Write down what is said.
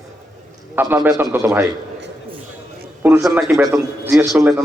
আপনার বেতন কত ভাই? পুরুষের নাকি বেতন জিজ্ঞেস করলে।